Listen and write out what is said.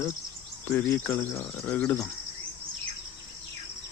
பெரிய கழுகா ரகுடு தான்.